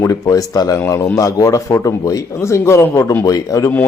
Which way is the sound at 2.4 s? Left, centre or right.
Left.